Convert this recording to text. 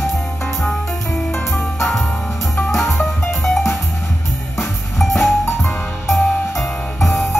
(no speech)